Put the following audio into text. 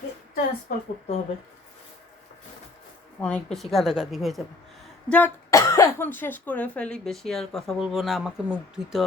Transfer করতে হবে, অনেক বেশি গাদাগাদি হয়ে যাবে। যাক, এখন শেষ করে ফেলি, বেশি আর কথা বলবো না, আমাকে মুখ ধুইতে।